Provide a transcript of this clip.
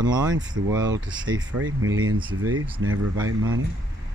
Online for the world to see free, millions of views, never about money.